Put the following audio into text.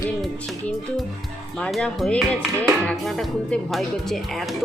নিচ্ছি, কিন্তু ভাজা হয়ে গেছে, ঢাকনাটা খুলতে ভয় করছে, এত।